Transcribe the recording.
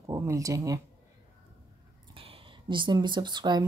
को मिल जाएंगे। जिसने भी सब्सक्राइब।